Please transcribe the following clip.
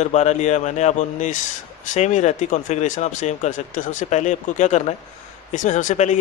12 लिया है मैंने, आप 19 सेम ही रहती कॉन्फ़िगरेशन, आप सेम कर सकते हो। सबसे पहले आपको क्या करना है, इसमें सबसे पहले।